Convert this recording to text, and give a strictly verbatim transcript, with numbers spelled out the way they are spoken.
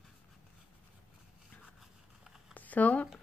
So.